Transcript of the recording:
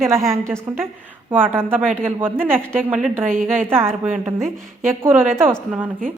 ఇలా హ్యాంగ్ చేసుకుంటే వాటర్ అంతా బయటకు వెళ్ళిపోతుంది. నెక్స్ట్ డేకి మళ్ళీ డ్రైగా అయితే ఆరిపోయి ఉంటుంది. ఎక్కువ రోజులు అయితే వస్తుంది మనకి.